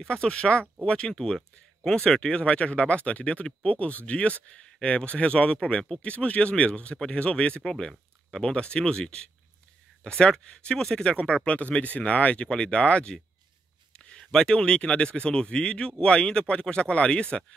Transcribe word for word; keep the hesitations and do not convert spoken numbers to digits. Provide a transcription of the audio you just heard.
E faça o chá ou a tintura. Com certeza vai te ajudar bastante. Dentro de poucos dias é, você resolve o problema. Pouquíssimos dias mesmo, você pode resolver esse problema, tá bom? Da sinusite. Tá certo? Se você quiser comprar plantas medicinais de qualidade, vai ter um link na descrição do vídeo, ou ainda pode conversar com a Larissa.